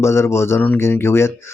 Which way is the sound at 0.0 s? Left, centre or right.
Left.